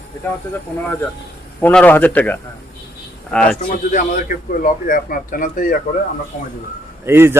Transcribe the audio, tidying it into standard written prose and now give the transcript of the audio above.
এটা হচ্ছে যে 15,000। 15,000 টাকা। হ্যাঁ। আচ্ছা। কাস্টমার যদি আমাদেরকে লক আপনার চ্যানেলতে ইয়া করে, আমরা কমাই দেবো। এই।